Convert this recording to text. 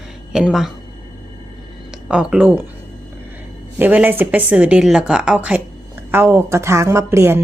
เห็นบ่ ออกลูก เดี๋ยวเวลาสิไปซื้อดินแล้วก็เอากระถางมาเปลี่ยน